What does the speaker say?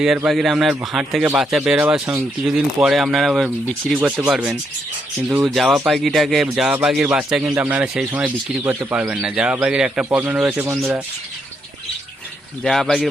বাজিগার পাখির আপনার ভাঁড় থেকে বাচ্চা বেরোবার কিছুদিন পরে আপনারা বিক্রি করতে পারবেন, কিন্তু জাওয়া পাখির বাচ্চা কিন্তু আপনারা সেই সময় বিক্রি করতে পারবেন না। জাওয়া পাখির একটা প্রবলেম রয়েছে বন্ধুরা, জাওয়া পাখির।